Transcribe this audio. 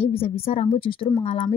Bisa-bisa rambut justru mengalami